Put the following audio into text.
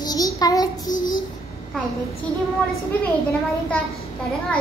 ചിരി കള്ളച്ചിരി. കള്ളച്ചിരി മോളിച്ചിട്ട് വേദന മാറി.